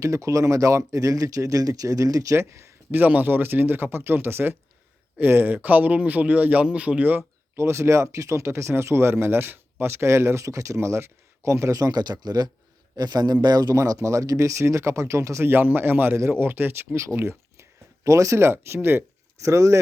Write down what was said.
Şekilde kullanıma devam edildikçe, edildikçe, edildikçe bir zaman sonra silindir kapak contası kavrulmuş oluyor, yanmış oluyor. Dolayısıyla piston tepesine su vermeler, başka yerlere su kaçırmalar, kompresyon kaçakları, efendim beyaz duman atmalar gibi silindir kapak contası yanma emareleri ortaya çıkmış oluyor. Dolayısıyla şimdi sıralı.